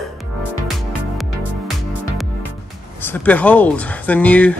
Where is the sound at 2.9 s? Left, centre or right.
Centre.